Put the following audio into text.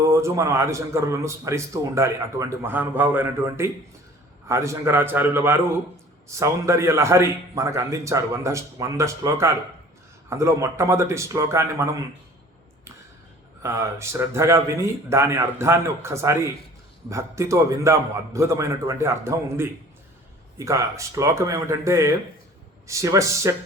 రోజు మనం ఆదిశంకరులను స్మరిస్తూ ఉండాలి. అటువంటి మహానుభావులైనటువంటి ఆదిశంకరాచార్యుల వారు సౌందర్య లహరి మనకు అందించారు. 100 శ్లోకాలు. అందులో మొట్టమొదటి శ్లోకాన్ని మనం శ్రద్ధగా విని దాని అర్థాన్ని ఒక్కసారి భక్తితో విందాము. అద్భుతమైనటువంటి అర్థం ఉంది. ఇక శ్లోకం ఏమిటంటే, శివశక్తి.